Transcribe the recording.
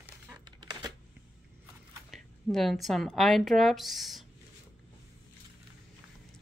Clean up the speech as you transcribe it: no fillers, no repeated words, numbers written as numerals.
Then some eye drops.